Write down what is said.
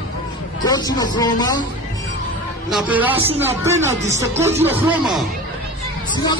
Κόκκινο χρώμα, να περάσουν απέναντι στο κόκκινο χρώμα.